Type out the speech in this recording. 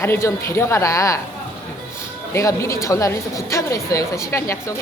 나를 좀 데려가라. 내가 미리 전화를 해서 부탁을 했어요. 그래서 시간 약속.